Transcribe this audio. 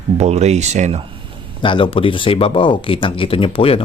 Ball race, eh, no? Lalo po dito sa ibabaw, kitang-kita nyo po yan.